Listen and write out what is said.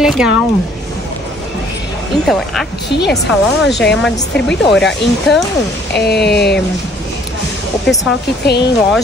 Legal. Então, aqui essa loja é uma distribuidora. Então, o pessoal que tem loja